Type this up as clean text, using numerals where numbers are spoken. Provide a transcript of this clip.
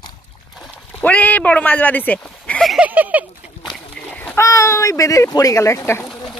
ওরে বড় মাছ বাঁধিছে, ওই বেঁধে পড়ে গেল একটা।